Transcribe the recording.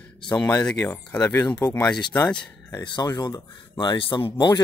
Estamos mais aqui, ó, cada vez um pouco mais distante. Aí São João, nós estamos Bom.